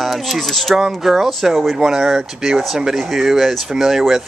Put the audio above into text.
She's a strong girl, so we'd want her to be with somebody who is familiar with